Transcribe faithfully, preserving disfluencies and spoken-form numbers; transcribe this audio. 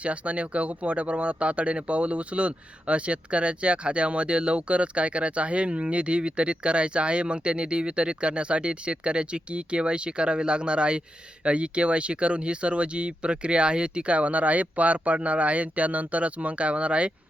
शासनाने खूप मोठ्या प्रमाणात तातडीने पाऊल उचलून शेतकऱ्याच्या खात्यामध्ये लवकरच काय करायचं आहे, निधी वितरित करायचा आहे. मग ते निधी वितरित करण्यासाठी शेतकऱ्याची की के वाय सी करावी लागणार आहे. ई के वाय सी करून ही सर्व जी प्रक्रिया आहे ती काय होणार आहे, पार पडणार आहे. त्यानंतरच मग काय होणार आहे.